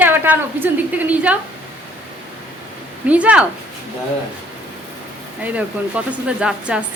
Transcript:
আবার টানো, পিছন দিক থেকে নিয়ে যাও, নিয়ে যাও। এই দেখুন কত সুন্দর যাচ্ছে আসছে।